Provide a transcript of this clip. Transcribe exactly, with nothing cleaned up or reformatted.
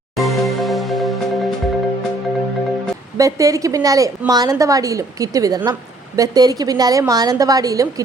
ബത്തേരിക്ക് പിന്നാലെ മാനന്തവാടിയിലും കിറ്റ് വിതരണം. ബത്തേരിക്ക് പിന്നാലെ മാനന്തവാടിയിലും.